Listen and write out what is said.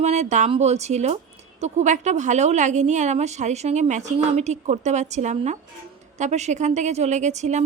মানে দাম বলছিল, তো খুব একটা ভালোও লাগেনি, আর আমার শাড়ির সঙ্গে ম্যাচিংও আমি ঠিক করতে পারছিলাম না। তারপর সেখান থেকে চলে গেছিলাম।